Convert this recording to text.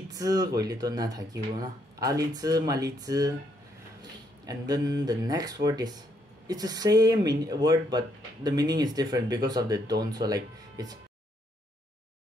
Tsu koile to na thakibo na. Ali tsu, mali tsu. And then the next word is, it's the same word, but the meaning is different because of the tone. So like, it's